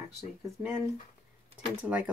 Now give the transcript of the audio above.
actually, because men tend to like a